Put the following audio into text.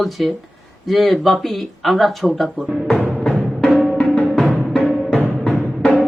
বলছে যে বাপি, আমরা ছৌটা করব।